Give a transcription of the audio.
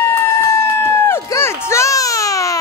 Good job.